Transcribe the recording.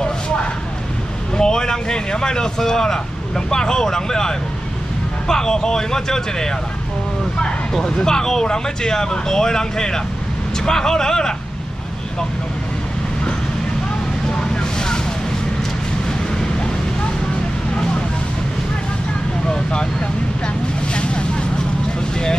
五个人客尔，莫啰嗦啊啦，200块有人欲爱无？150块用我少一个啊啦。150有人欲食啊无？五个人客啦，100块就好啦。